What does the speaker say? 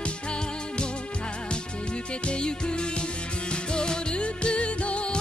中も駆け抜けてゆく。ドルクの。